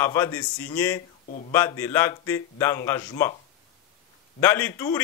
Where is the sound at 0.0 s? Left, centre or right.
Centre.